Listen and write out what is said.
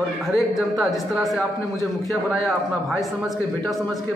और हर एक जनता जिस तरह से आपने मुझे मुखिया बनाया, अपना भाई समझ के, बेटा समझ के।